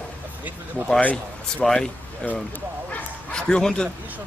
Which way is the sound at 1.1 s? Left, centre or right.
Centre.